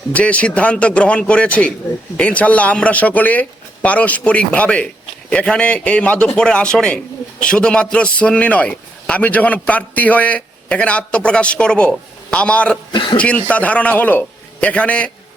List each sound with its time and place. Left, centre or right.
0.1 s a man's voice: centre
12.9 s speech: left
13.1 s a man's voice: centre